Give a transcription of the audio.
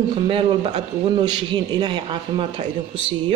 Meel walba aad uga nooshihiin, Ilaahay caafimaad ha idinku siiyo.